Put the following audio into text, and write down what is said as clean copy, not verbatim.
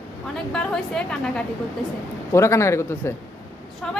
অনেকবার হয়েছে, কান্নাকাটি করতেছে। ওরা কান্নাকাটি করতেছে? সবাই।